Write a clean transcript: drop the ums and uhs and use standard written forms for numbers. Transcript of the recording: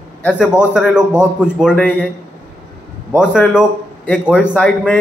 ऐसे बहुत सारे लोग बहुत कुछ बोल रहे हैं। बहुत सारे लोग एक वेबसाइट में।